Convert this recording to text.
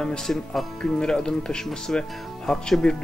Mesleğin Akgünleri adını taşıması ve hakça bir